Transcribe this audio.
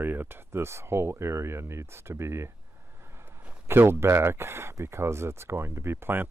This whole area needs to be killed back because it's going to be planted.